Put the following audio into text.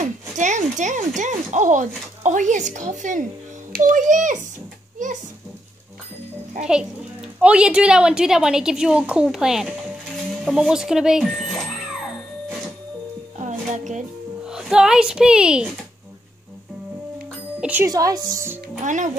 Damn, damn, damn. Oh, oh yes, coffin. Oh yes, yes. Okay. Oh yeah, do that one, do that one. It gives you a cool plant. Come on, what's it gonna be? Oh, is that good? The ice pea! It shoots ice. I know.